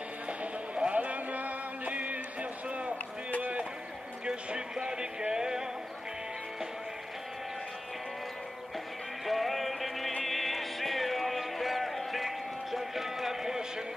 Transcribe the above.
À la main, les sortirait que je suis pas d'équerre. Vol de nuit sur l'Antarctique, j'attends la prochaine.